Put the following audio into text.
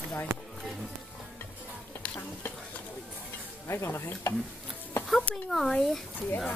Wij gaan nog heen. Hopping.